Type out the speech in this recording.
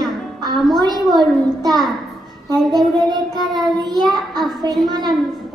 Amor i voluntat. El deure de cada dia aferma l'amistat.